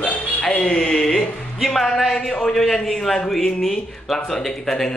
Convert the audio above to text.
Gimana ini Onyo nyanyiin lagu ini? Langsung aja kita dengerin.